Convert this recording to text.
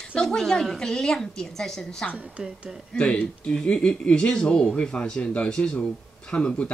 都会要有一个亮点在身上。对对。对，有些时候我会发现到，有些时候他们不。